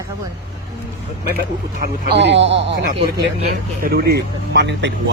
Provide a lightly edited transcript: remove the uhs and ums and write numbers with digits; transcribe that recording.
คะคุณ ไม่อุทานอุทานดูดิ อ๋ออ๋ออ๋อ ขนาดตัวเล็กๆนะ โอเคโอเค แต่ดูดิมันยังติดหัว